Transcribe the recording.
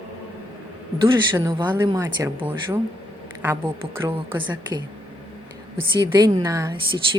Дуже шанували Матір Божу або Покрову козаки. У цей день на Січі.